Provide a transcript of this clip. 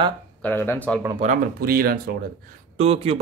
கடகடன்னு சால்வ் பண்ண போகிறேன், அப்புறம் புரியலன்னு சொல்லக்கூடாது. 2 கியூப்.